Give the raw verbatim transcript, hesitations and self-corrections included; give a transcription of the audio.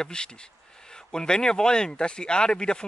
Wichtig. Und wenn wir wollen, dass die Erde wieder funktioniert,